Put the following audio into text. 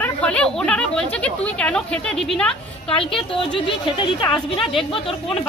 ফলে ওনারা বলছে কি তুই কেন খেতে দিবি না, কালকে তোর যদি খেতে দিতে আসবি না দেখবো তোর কোন।